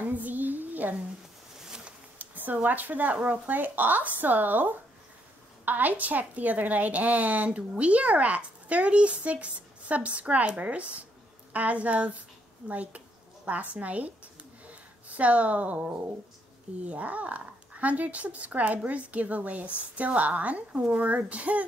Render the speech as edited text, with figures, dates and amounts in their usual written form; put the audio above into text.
Onzie, and so watch for that role play. Also, I checked the other night and we are at 36 subscribers as of like last night. So yeah, 100 subscribers giveaway is still on. We're